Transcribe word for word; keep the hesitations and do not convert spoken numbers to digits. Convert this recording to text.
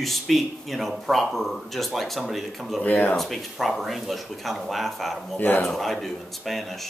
You speak, you know, proper, just like somebody that comes over here Yeah. and speaks proper English, we kind of laugh at them. Well, that's Yeah. what I do in Spanish.